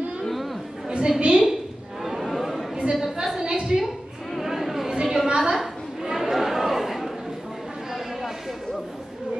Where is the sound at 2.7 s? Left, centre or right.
Centre.